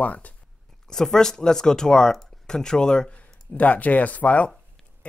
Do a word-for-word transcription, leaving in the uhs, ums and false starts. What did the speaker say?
Want. So first, let's go to our controller dot J S file.